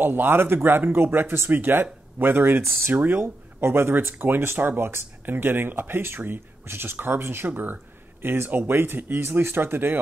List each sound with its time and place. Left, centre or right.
0.0 s speech: right
2.9 s speech: right
3.2 s speech: right